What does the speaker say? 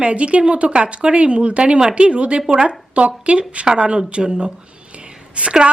ম্যাজিকের মতো কাজ করে এই মুলতানি মাটি রোদে পোড়া ত্বককে সারানোর জন্য। স্ক্রাব।